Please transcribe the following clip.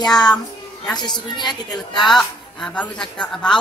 Ayam. Dan seterusnya kita letak baru.